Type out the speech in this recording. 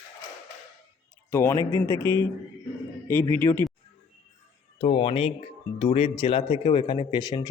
তো অনেক দিন থেকেই এই ভিডিওটি, তো অনেক দূরের জেলা থেকেও এখানে পেশেন্ট।